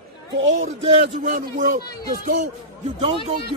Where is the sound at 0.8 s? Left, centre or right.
Right.